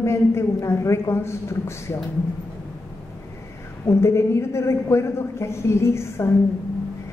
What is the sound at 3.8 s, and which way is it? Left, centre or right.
A woman's voice, left.